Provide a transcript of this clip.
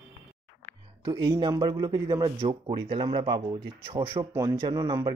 তো এই নাম্বারগুলোকে যদি আমরা যোগ করি তাহলে আমরা পাবো যে 655 নাম্বার।